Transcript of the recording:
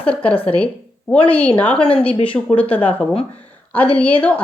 அரசர்க்கரசரே, ஓலையை நாகநந்தி பிஷு கொடுத்ததாகவும் அதில் ஏதோ